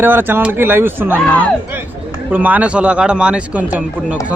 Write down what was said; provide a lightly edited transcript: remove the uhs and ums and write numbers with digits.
వేరే వాళ్ళ ఛానల్కి లైవ్ ఇస్తున్నా. ఇప్పుడు మానేసి వాళ్ళ కాడ మానేసి కొంచెం ఇప్పుడు నాకు.